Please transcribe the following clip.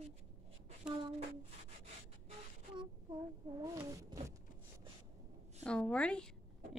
Alrighty.